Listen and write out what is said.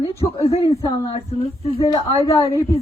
Çok özel insanlarsınız. Sizlere ayrı ayrı hepinize.